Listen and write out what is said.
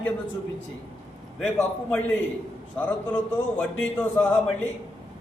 కింద చూపించి రేపు అప్పు మళ్ళీ షరతులతో వడ్డీతో సహా మళ్ళీ.